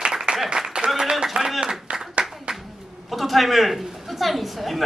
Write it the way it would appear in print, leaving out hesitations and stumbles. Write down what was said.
네, 그러면은 저희는 포토타임을 포타임 있어요? 있나요?